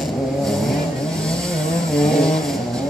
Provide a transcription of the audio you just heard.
(no speech)